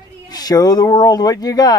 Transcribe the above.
Show the world what you got.